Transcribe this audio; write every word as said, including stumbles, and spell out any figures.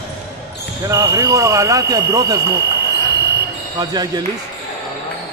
Και ένα γρήγορο γαλάτι εμπρόθεσμο Χατζηαγγελής.